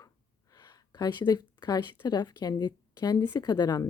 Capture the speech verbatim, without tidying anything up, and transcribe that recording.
Karşı, karşı taraf kendi, kendisi kadar anlıyor.